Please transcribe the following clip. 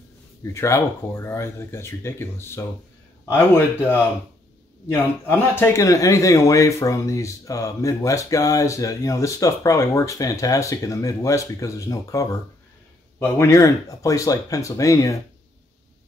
your travel corridor. I think that's ridiculous. So I would, you know, I'm not taking anything away from these Midwest guys. You know, this stuff probably works fantastic in the Midwest because there's no cover. But when you're in a place like Pennsylvania,